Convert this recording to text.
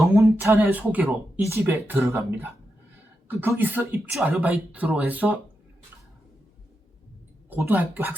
정운찬의 소개로 이 집에 들어갑니다. 거기서 입주 아르바이트로 해서 고등학교